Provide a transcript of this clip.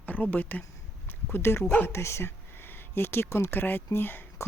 Робити, куди рухатися, які конкретні.